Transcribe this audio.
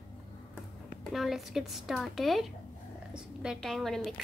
Now let's get started. But I'm gonna mix.